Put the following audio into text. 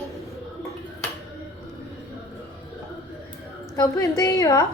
അപ്പൊ എന്ത് ചെയ്യുവാ?